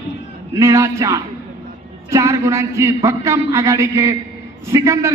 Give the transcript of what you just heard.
निळा 4. 4 गुणांची भक्कम आघाडी घेत सिकंदर.